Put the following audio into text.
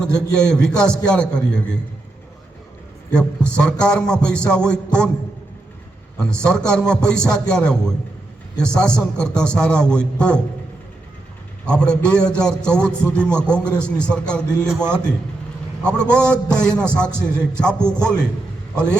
જગ્યાએ વિકાસ ક્યારે કરી શકે? કે સરકારમાં પૈસા હોય તો ને. અને સરકારમાં પૈસા ક્યારે હોય? કે શાસન કરતા સારા હોય તો. આપણે 2014 સુધીમાં કોંગ્રેસની સરકાર દિલ્હીમાં હતી, આપણે બધા એના સાક્ષી છે. છાપું ખોલી એટલે.